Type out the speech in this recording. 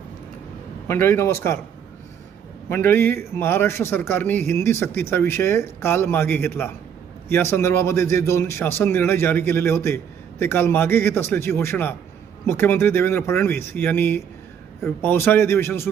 मंडळी नमस्कार. मंडळी, महाराष्ट्र सरकारने हिंदी सक्तीचा विषय काल मागे घेतला. या संदर्भामध्ये जे दोन शासन निर्णय जारी केलेले होते ते काल मागे घेत असल्याची घोषणा मुख्यमंत्री देवेंद्र फडणवीस यांनी पावसाळी अधिवेशन सुरू.